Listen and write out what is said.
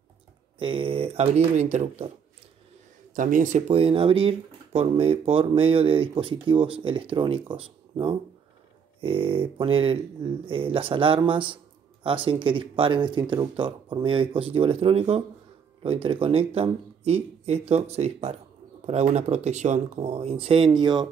abrir el interruptor. También se pueden abrir por medio de dispositivos electrónicos, ¿no? Poner las alarmas hacen que disparen este interruptor por medio de dispositivo electrónico, lo interconectan y esto se dispara por alguna protección como incendio.